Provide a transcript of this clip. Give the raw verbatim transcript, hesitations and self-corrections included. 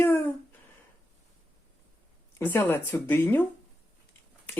Я взяла цю диню.